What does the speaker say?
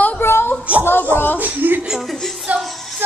Slow, bro. Slow, bro. So.